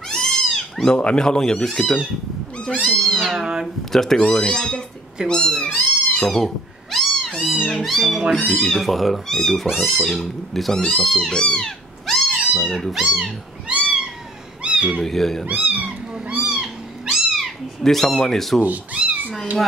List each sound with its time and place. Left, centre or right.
0.1 s cat: centre
0.9 s speech: centre
2.8 s cat: centre
3.3 s speech: centre
3.6 s speech: centre
6.2 s cat: centre
7.6 s speech: centre
14.6 s cat: right
15.0 s speech: centre
15.4 s cat: right
16.6 s cat: centre
17.8 s speech: centre
18.6 s speech: right